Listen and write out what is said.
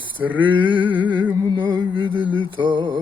Стримно відлітає.